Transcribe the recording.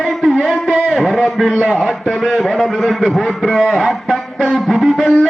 ஏந்து வரம்பில்லா ஆட்டமே வனம் இருந்து போற்ற. ஆட்டங்கள் புதிதல்ல.